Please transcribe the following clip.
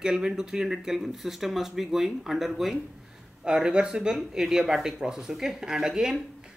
Kelvin to 300 Kelvin, system must be undergoing a reversible adiabatic process. Okay, and again